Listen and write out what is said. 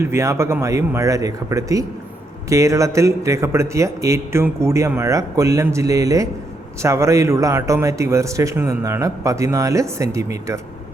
വ്യാപകമായും മഴ രേഖപ്പെടുത്തി. കേരളത്തിൽ രേഖപ്പെടുത്തിയ ഏറ്റവും കൂടിയ മഴ കൊല്ലം ജില്ലയിലെ ചവറയിലുള്ള ഓട്ടോമാറ്റിക് വെതർ സ്റ്റേഷനിൽ നിന്നാണ്, 14 സെൻറ്റിമീറ്റർ.